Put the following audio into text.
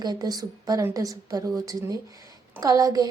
అయితే సూపర్ అంటే సూపర్గా వచ్చింది. అలాగే.